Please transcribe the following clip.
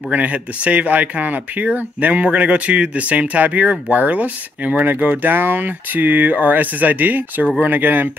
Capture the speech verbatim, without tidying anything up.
We're gonna hit the save icon up here. Then we're gonna go to the same tab here, wireless, and we're gonna go down to our S S I D. So we're gonna get and